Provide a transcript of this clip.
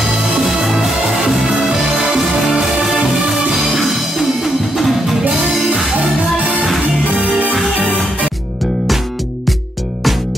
Vì đây em.